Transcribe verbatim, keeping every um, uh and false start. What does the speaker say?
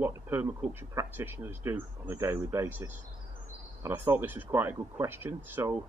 What do permaculture practitioners do on a daily basis? And I thought this was quite a good question, so.